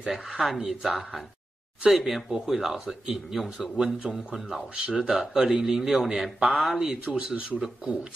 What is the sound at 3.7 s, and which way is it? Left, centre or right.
Speech, centre.